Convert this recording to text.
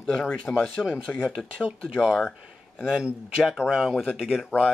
Doesn't reach the mycelium, so you have to tilt the jar and then jack around with it to get it